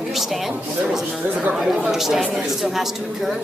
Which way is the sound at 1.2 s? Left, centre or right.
Right.